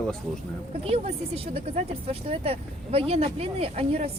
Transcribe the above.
Сложное. Какие у вас есть еще доказательства, что это военнопленные, а не российские?